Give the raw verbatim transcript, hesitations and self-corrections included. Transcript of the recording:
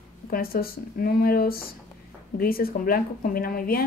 Con estos números grises con blanco combina muy bien.